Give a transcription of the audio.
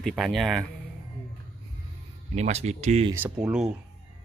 Titipannya. Ini Mas Widi 10.